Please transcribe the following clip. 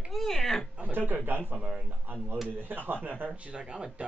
I took her gun from her and unloaded it on her. She's like, I'm a